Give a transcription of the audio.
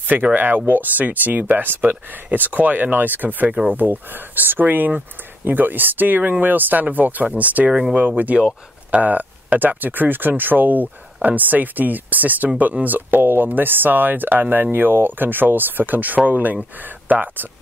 Figure it out what suits you best, but it's quite a nice configurable screen. You've got your steering wheel, standard Volkswagen steering wheel with your adaptive cruise control and safety system buttons all on this side, and then your controls for controlling that.